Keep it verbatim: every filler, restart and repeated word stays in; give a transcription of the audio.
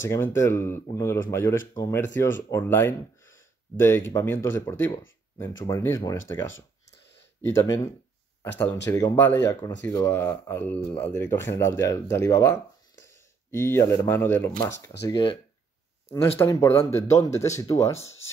Básicamente el, uno de los mayores comercios online de equipamientos deportivos, en submarinismo en este caso. Y también ha estado en Silicon Valley, ha conocido a, al, al director general de, de Alibaba y al hermano de Elon Musk. Así que no es tan importante dónde te sitúas,